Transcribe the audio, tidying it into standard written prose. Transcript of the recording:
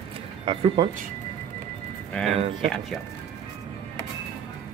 Fruit punch. And ketchup.